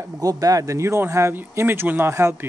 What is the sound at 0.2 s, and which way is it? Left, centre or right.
A man's voice, right.